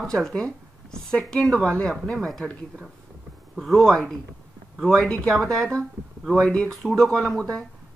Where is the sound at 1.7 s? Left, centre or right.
Centre.